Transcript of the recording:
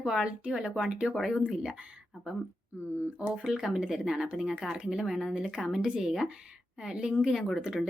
ക്വാളിറ്റിയോ അല്ല ക്വാണ്ടിറ്റിയോ കുറയൊന്നുമില്ല. അപ്പം ഓഫറിൽ കമ്പനി തരുന്നതാണ്. അപ്പം നിങ്ങൾക്ക് ആർക്കെങ്കിലും വേണമെന്നുണ്ടെങ്കിൽ കമൻറ്റ് ചെയ്യുക. ലിങ്ക് ഞാൻ കൊടുത്തിട്ടുണ്ട്.